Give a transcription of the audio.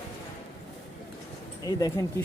এই দেখেন কি।